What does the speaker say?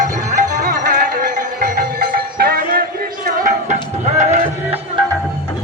Ram Hare Hare. Hare Krishna Hare Krishna.